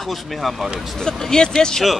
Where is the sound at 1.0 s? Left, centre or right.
Centre.